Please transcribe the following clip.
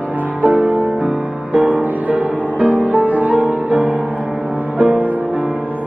(no speech)